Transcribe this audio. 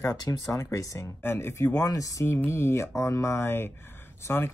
Out Team Sonic Racing. And if you want to see me on my Sonic